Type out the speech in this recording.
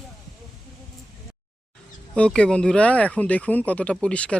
ওকে বন্ধুরা, এখন দেখুন কতটা পরিষ্কার।